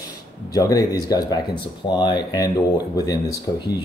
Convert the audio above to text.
I'm going to get these guys back in supply and or within this cohesion.